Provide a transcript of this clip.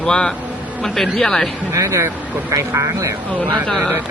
ว่ามันเป็นที่อะไร น่าจะกลไกค้างแหละ เออน่าจะ ด้วย